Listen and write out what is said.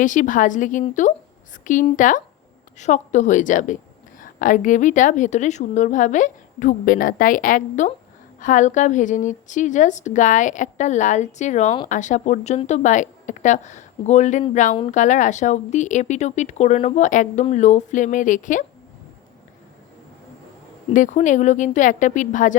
বেশি ভাজলে কিন্তু স্কিনটা শক্ত হয়ে যাবে আর গ্রেভিটা ভেতরে সুন্দরভাবে ঢুকবে না, তাই একদম হালকা ভেজে নিচ্ছি। জাস্ট গায়ে একটা লালচে রং আসা পর্যন্ত বা একটা golden brown colour আসা অবধি এপিট ওপিট করে নেবো একদম লো ফ্লেমে রেখে। দেখুন, এগুলো কিন্তু একটা পিঠ ভাজা।